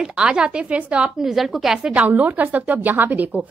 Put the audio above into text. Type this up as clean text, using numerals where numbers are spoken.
आ जाते हैं फ्रेंड्स, तो आप अपने रिजल्ट को कैसे डाउनलोड कर सकते हो, अब यहाँ पे देखो।